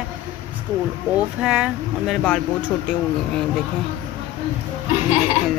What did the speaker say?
School of है और मेरे बाल बहुत छोटे हो गए हैं, देखें। देखें।